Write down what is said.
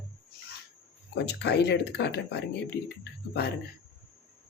கொஞ்சம் கையில் எடுத்து காட்டுறேன் பாருங்கள் எப்படி இருக்குன்ட்டு. பாருங்கள்.